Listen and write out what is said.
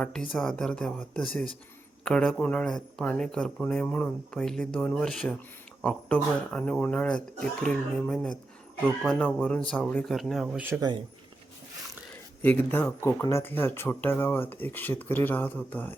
काठीचा आधार द्यावा. तसेच कडक उन्हाळ्यात पाने करपू नये म्हणून पहिली 2 वर्ष ऑक्टोबर आणि उन्हाळ्यात एप्रिल मे महिन्यात रोपांना वरून सावली करणे आवश्यक आहे. एकदा कोकणातल्या छोट्या गावात एक शेतकरी राहत होता.